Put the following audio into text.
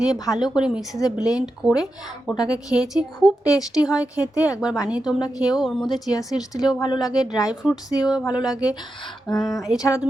দিয়ে ভালো করে মিক্সিতে ব্লেন্ড করে ওটাকে খেয়েছি। খুব টেস্টি হয় খেতে, একবার বানিয়ে তোমরা খেয়েও। ওর মধ্যে চিয়া সিডস দিলেও ভালো লাগে, ড্রাই ফ্রুটস দিয়েও ভালো লাগে। এছাড়া তুমি।